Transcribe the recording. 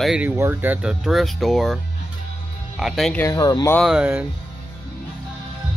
Lady worked at the thrift store. I think in her mind,